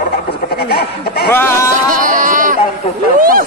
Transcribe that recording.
Wah.